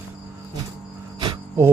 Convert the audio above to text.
โอ้โห